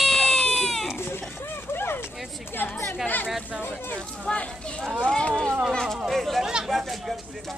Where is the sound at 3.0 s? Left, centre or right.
Left.